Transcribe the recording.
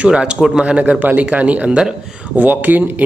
રાજકોટ મહાનગરપાલિકાની અંદર walk in.